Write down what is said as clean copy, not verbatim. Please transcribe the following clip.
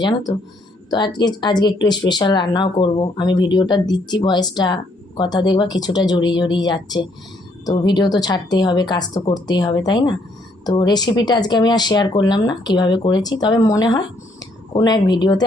জানো তো। তো আজকে আজকে একটু স্পেশাল রান্নাও করব। আমি ভিডিওটা দিচ্ছি, ভয়েসটা কথা দেখবা কিছুটা জড়িয়ে জড়িয়ে যাচ্ছে। তো ভিডিও তো ছাড়তেই হবে, কাজ তো করতেই হবে, তাই না? তো রেসিপিটা আজকে আমি আর শেয়ার করলাম না কীভাবে করেছি, তবে মনে হয় কোনো এক ভিডিওতে।